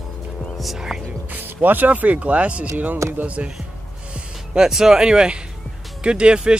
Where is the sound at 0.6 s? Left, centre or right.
Centre.